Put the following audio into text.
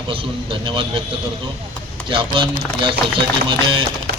पासून धन्यवाद व्यक्त करतो की आपण या सोसायटीमध्ये.